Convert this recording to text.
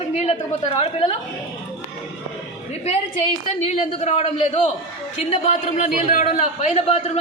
నీళ్ళు ఎత్తుకుపోతారు ఆడపిల్లలు. రిపేర్ చేయిస్తే నీళ్ళు ఎందుకు రావడం లేదు? కింద బాత్రూంలో నీళ్ళు రావడం లేదు, పైన బాత్రూంలో.